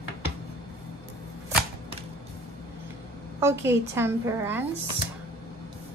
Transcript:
Okay, Temperance.